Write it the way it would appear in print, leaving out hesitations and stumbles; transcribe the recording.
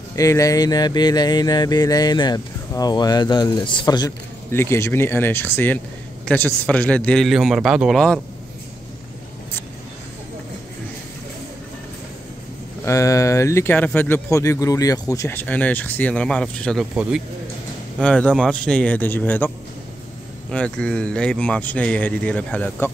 العنب العنب العنب، ها هو هذا السفرجل اللي كيعجبني أنا شخصيا. ثلاثة السفرجلات دايرين ليهم 4 دولار. اللي كيعرف هاد le produit يقولوا لي اخوتي، حيت أنا شخصيا راه ما عرفتش هاد le produit هذا، ما عرفتش شنو هي هذا. جيب هذا، هاد اللعيبة ما عرفتش شنو هي هذه دايرة بحال هكا.